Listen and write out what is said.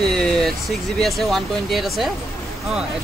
6 GB আছে, 128 আছে।